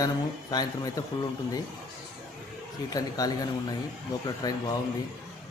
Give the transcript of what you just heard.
సాయంత్రం అయితే ఫుల్ ఉంటుంది. సీట్లన్నీ ఖాళీగానే ఉన్నాయి. లోపల ట్రైన్ బాగుంది.